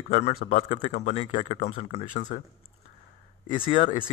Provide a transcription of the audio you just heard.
Requirements. अब बात करते हैं कंपनी की क्या क्या terms and conditions है। ECR AC।